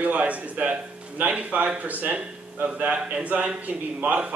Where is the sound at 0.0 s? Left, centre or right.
Right.